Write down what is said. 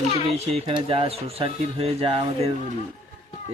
শুনতে পেয়েছি এখানে যা শর্ট সার্কিট হয়ে যা আমাদের।